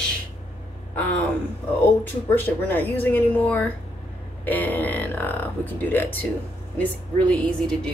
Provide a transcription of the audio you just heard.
An old toothbrush that we're not using anymore, and we can do that too. And it's really easy to do.